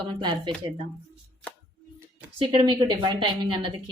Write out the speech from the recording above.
మనం క్లారిఫై చేద్దాం. సో ఇక్కడ మీకు డివైన్ టైమింగ్ అన్నది.